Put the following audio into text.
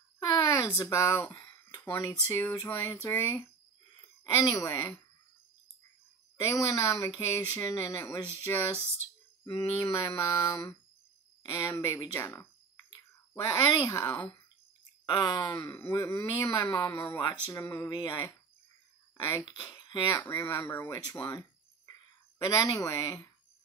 I was about 22, 23. Anyway, they went on vacation and it was just me, my mom, and baby Jenna. Well, anyhow, me and my mom were watching a movie. I can't remember which one. But anyway,